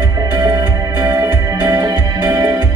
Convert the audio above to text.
(no speech)